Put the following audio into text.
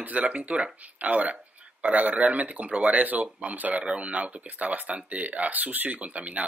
De la pintura. Ahora, para realmente comprobar eso, vamos a agarrar un auto que está bastante sucio y contaminado.